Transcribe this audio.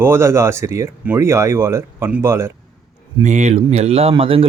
போதக ஆசிரியர், மொழி ஆய்வாளர், பண்பாளர். மேலும் எல்லா மதங்களுக்கும்.